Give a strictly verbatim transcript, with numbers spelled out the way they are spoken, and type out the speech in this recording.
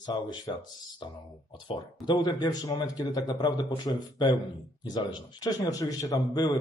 Cały świat stanął otworem. To był ten pierwszy moment, kiedy tak naprawdę poczułem w pełni niezależność. Wcześniej oczywiście tam były